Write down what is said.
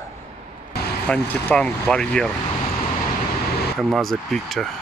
Anti-tank barrier. Another picture.